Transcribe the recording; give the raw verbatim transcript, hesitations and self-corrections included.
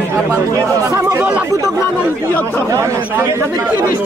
Samowola budowlana, idioto! Nawet nie wiesz,